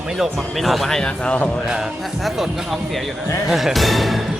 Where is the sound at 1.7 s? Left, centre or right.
Centre.